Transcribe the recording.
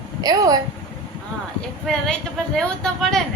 એવું હોય? હા, એક ફેર રહી તો પછી રહેવું તો પડે ને.